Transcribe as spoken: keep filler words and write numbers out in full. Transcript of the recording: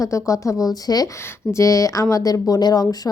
সাথে কথা বলছে যে আমাদের বোনের অংশ।